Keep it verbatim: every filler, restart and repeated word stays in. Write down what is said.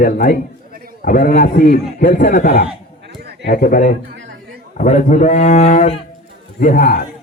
নাই। আবার নাসিম খেলছে না তারা একেবারে। আবার জীবন জিহাদ।